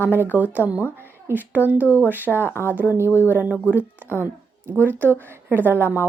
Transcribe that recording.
ಆಮೇಲೆ ಗೌತಮ್, ಇಷ್ಟೊಂದು ವರ್ಷ ಆದರೂ ನೀವು ಇವರನ್ನು ಗುರುತು ಹಿಡಿದ್ರಲ್ಲ ಮಾವ.